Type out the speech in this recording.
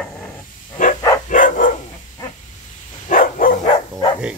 To ghê.